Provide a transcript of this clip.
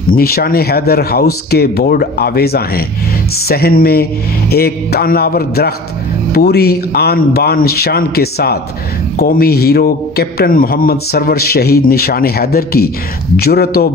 निशान हैदर हाउस के बोर्ड आवेज़ा हैं। सहन में एक तानावर दरख्त पूरी आन बान शान के साथ कौमी hero captain Mohammad server शहीद निशान हैदर की जुर्रत।